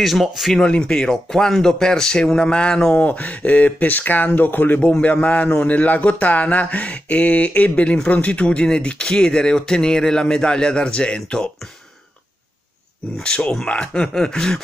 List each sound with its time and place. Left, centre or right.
0.0 s speech: centre
0.6 s speech: centre
2.9 s a man's voice: left; by 11.5 s centre
13.5 s speech: centre